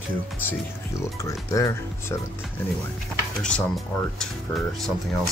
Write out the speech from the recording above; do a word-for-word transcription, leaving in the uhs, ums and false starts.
To see if you look right there, seventh. Anyway, there's some art for something else.